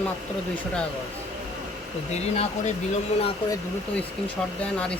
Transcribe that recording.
মাত্র 200 টাকা গজ। তো দেরি না করে, বিলম্ব না করে দ্রুত স্ক্রিনশট দেন আর।